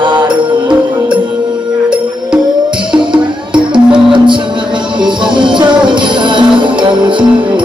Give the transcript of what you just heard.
าน ฟ้อนช้างของเจ้ายากันช่าง